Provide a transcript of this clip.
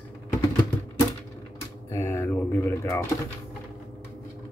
And we'll give it a go.